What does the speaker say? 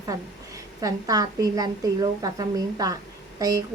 santā tiranti lokasmiṃ, te